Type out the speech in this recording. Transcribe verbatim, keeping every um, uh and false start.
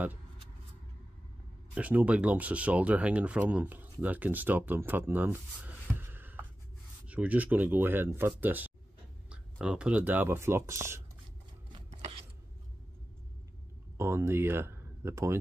There's no big lumps of solder hanging from them that can stop them fitting in. So we're just gonna go ahead and fit this, and I'll put a dab of flux on the, uh, the point.